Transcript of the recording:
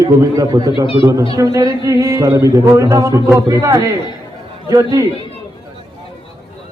गोविंदा पथकाकडून शिवनेरीची ही सलामी देण्याचा हा गोविंदा म्हणून गोपिका सुंदर प्रयत्न. आहे ज्योती.